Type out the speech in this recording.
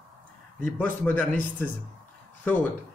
The postmodernists thought.